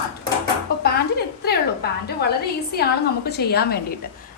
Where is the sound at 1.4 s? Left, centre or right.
Left.